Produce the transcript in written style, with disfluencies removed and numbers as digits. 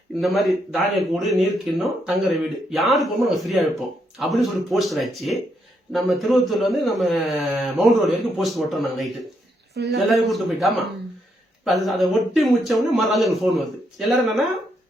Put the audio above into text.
இந்த மாதிரி தானிய கூடு, நீர் கிண்ணம், தங்குற வீடு யாருக்கு ஒன்றும் நாங்கள் ஃப்ரீயா வைப்போம் அப்படின்னு சொல்லி போஸ்டர் ஆச்சு. நம்ம திருவத்தூர்ல வந்து நம்ம மவுண்ட் ரோடு வரைக்கும் போஸ்டர் ஒட்டுறோம் நாங்கள் நைட்டு எல்லாரும் கூப்பிட்டு போயிட்டு. ஆமா, அதை ஒட்டி முடிச்ச உடனே மறுநாள் எங்களுக்கு ஃபோன் வருது. எல்லாரும் என்னன்னா